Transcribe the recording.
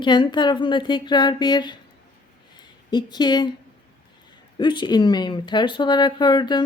Kendi tarafımda tekrar 1, 2, 3 ilmeğimi ters olarak ördüm.